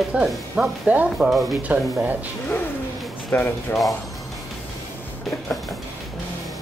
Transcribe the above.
Turn. Not bad for a return match. Stand and draw.